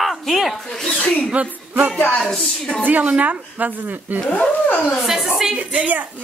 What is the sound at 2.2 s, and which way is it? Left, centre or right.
Speech, centre.